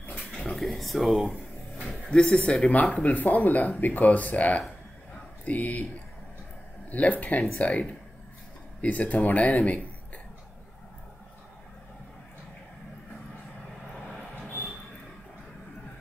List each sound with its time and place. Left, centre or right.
0.1 s a sound: centre
0.6 s speech: centre
2.0 s speech: centre; by 5.8 s left
6.9 s speech: left